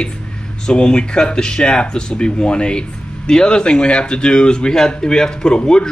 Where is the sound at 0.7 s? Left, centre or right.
Left.